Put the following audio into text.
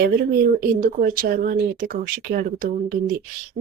ఎవరు మీరు, ఎందుకు వచ్చారు అని అయితే కౌశికి అడుగుతూ ఉంటుంది.